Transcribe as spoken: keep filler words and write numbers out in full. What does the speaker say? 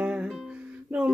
No.